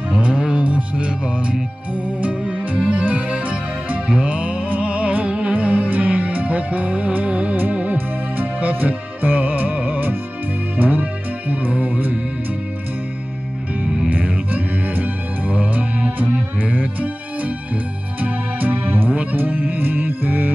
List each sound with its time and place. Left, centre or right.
0.1 s music: centre
13.7 s music: right